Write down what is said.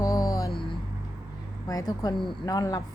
คน ขอให้ทุกคนนอนหลับ